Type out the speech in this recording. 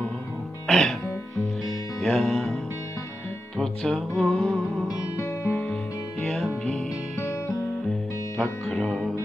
Я поцелуями покрою.